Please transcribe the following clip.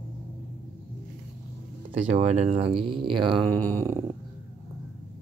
Kita coba dan lagi yang.